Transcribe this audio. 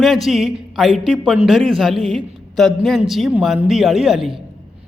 पुण्याची IT Pandhari झाली, तज्ज्ञांची मांदियाळी आली.